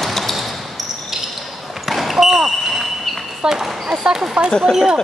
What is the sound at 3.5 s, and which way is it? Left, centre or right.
Speech, centre.